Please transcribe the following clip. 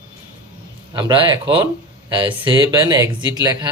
আমরা এখন save and exit লেখা।